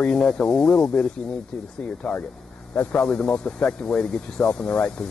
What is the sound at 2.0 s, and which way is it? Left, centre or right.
Speech, centre.